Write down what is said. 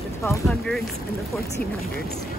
The 1200s and the 1400s.